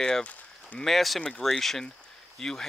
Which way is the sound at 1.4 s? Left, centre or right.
Centre.